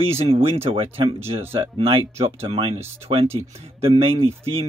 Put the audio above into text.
Freezing winter where temperatures at night drop to minus 20, the mainly female.